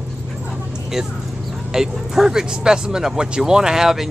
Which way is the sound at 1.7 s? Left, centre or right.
Centre.